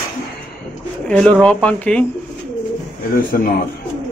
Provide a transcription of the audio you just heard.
এলো র পাঙ্কি, এটা হচ্ছে নর।